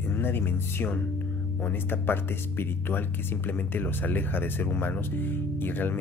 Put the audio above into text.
una dimensión o en esta parte espiritual que simplemente los aleja de ser humanos y realmente.